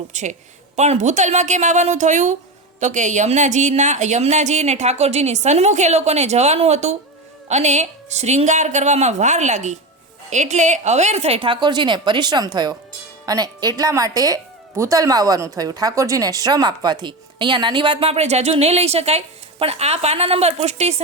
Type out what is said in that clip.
છે. પણ ભૂતલમાં કેમ આવવાનું થયું? તો કે યમુનાજી અને ઠાકોરજીની સન્મુખ એ લોકોને જવાનું હતું અને શૃંગાર કરવામાં વાર લાગી, એટલે અવેર થઈ ઠાકોરજીને પરિશ્રમ થયો અને એટલા માટે ભૂતલમાં આવવાનું થયું, ઠાકોરજીને શ્રમ આપવાથી. અહીંયા નાની વાતમાં આપણે જાજુ નહીં લઈ શકાય, પણ આ પાના નંબર પુષ્ટિ.